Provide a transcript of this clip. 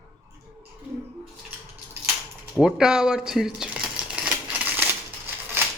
ওটা আবার ছিঁড়ছ।